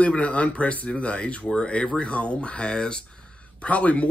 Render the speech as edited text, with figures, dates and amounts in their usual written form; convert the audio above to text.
Live in an unprecedented age where every home has probably more.